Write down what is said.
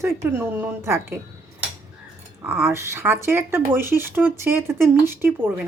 তো একটু নুন নুন থাকে। আর সাঁচের একটা বৈশিষ্ট্য হচ্ছে এটাতে মিষ্টি পড়বে না।